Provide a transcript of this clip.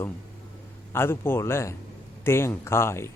அதுபோல தேங்காய்.